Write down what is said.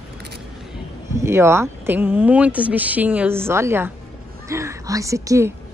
E ó, tem muitos bichinhos, olha. Olha esse aqui.